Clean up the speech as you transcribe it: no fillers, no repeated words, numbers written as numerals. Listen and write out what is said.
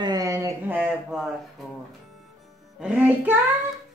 En ik heb wat voor Reka.